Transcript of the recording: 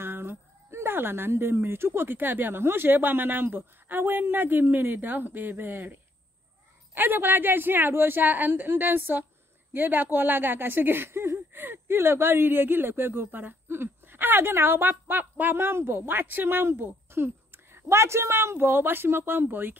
Arụ ndị ala na ndị mmiri, Chukwu Okike abịa ma hụ uche ịgba ma na mbọ awe nna gị mmiri daa ọhụkpa ebere. Ejekwala jechi arụ ocha ndị nsọ ga-ebịakọọla gị aka sị gị gị lekwara irie gị lekwa ego para aha gị na gbama mbọ, gbachima mbọ, gbachima mbọ, gbachimakwa mbọ ike.